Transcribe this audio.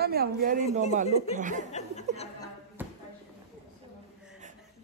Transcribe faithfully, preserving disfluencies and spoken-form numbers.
Me, I'm wearing normal. Look.